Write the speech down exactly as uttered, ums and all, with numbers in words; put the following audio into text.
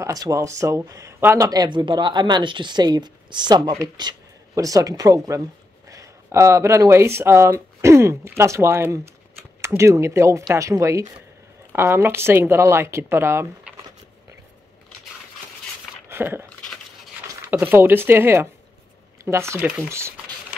As well. So, well, not every, but I, I managed to save some of it with a certain program. Uh, but anyways, um, that's why I'm doing it the old-fashioned way. I'm not saying that I like it, but um, but the folder's still here. And that's the difference.